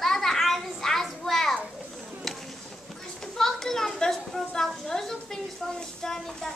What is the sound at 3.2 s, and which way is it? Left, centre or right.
A child's voice, centre.